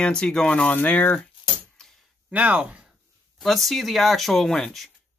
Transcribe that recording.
Fancy going on there. Now, let's see the actual winch.